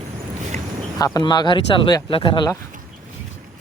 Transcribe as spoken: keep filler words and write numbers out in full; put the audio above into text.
आपण माघारी चाललो आहे आपल्या घराला.